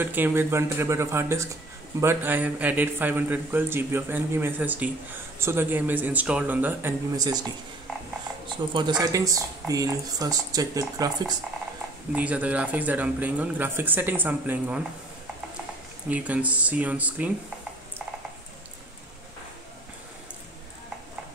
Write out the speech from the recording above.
It came with 1 terabyte of hard disk, but I have added 512 GB of NVMe SSD, so the game is installed on the NVMe SSD. So for the settings, we'll first check the graphics. These are the graphics that I'm playing on, graphics settings I'm playing on. You can see on screen.